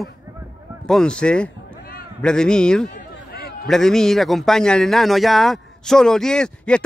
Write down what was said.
Ponce, Vladimir. Vladimir acompaña al enano allá. Solo 10 y está.